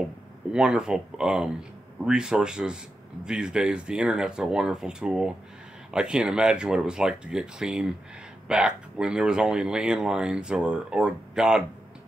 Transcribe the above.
Wonderful resources these days. The internet's a wonderful tool. I can't imagine what it was like to get clean back when there was only landlines or God.